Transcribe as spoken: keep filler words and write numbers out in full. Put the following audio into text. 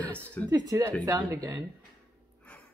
Do that sound again.